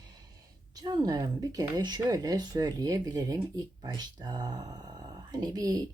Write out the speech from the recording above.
Canlarım, bir kere şöyle söyleyebilirim ilk başta. Hani bir